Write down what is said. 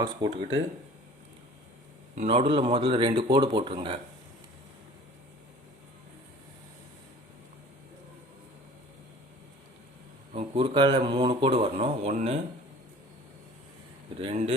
Box போட்டுக்கிட்டு நடுவில் முதல்ல 2 கோடு போட்டுருங்க. குறுக்கால 3 கோடு வரணும். 1 2.